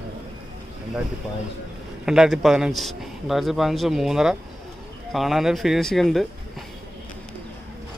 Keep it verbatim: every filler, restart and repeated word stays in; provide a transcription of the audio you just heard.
രണ്ടായിരത്തി പതിനഞ്ച്. രണ്ടായിരത്തി പതിനഞ്ച് രണ്ടായിരത്തി പതിനഞ്ച് മൂന്നര. കാണാനൊരു ഫിനിഷിംഗ് ഉണ്ട്.